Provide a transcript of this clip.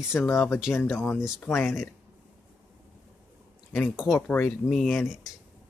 Peace and love agenda on this planet and incorporated me in it.